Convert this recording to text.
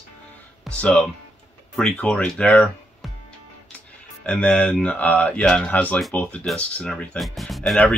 So pretty cool right there. And then, yeah, and it has like both the discs and everything. And every